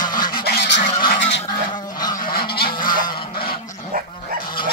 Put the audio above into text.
(no speech)